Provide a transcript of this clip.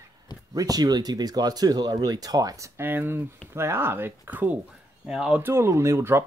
Richie really took these guys too, thought they were really tight, and they are, they're cool. Now, I'll do a little needle drop.